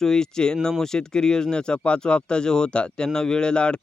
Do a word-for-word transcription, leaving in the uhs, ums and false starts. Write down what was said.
चोवीसचे नमो शेतकरी योजनेचा पाचवा हप्ता जो होता त्यांना वेळेला अडक.